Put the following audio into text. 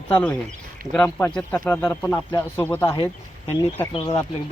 चालू आहे. ग्रामपंचायत तक्रारदार पण आपल्या सोबत आहेत. यांनी तक्रारदार आपल्या.